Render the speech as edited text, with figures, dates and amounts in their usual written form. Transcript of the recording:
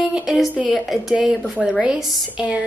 It is the day before the race, and